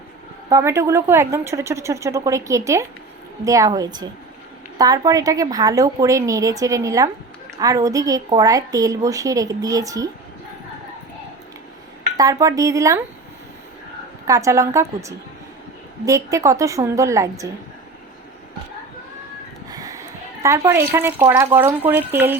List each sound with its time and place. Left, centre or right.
0.5 s a woman's voice: centre
12.1 s a woman's voice: centre
14.3 s a woman's voice: centre
19.7 s a sound: centre
20.7 s a woman's voice: centre